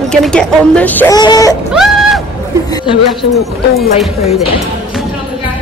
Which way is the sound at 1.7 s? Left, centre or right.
Centre.